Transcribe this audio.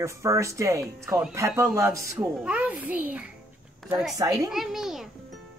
Your first day. It's called Peppa Loves School. Is that exciting? Me.